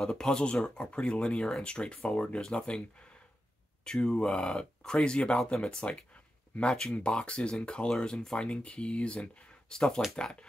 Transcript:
The puzzles are pretty linear and straightforward. There's nothing too crazy about them. It's like matching boxes and colors and finding keys and stuff like that.